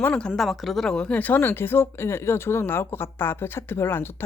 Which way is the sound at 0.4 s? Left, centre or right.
Centre.